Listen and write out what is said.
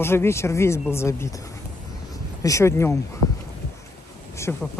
Уже вечер весь был забит. Еще днем. Еще.